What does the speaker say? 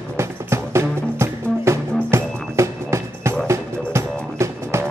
(no speech)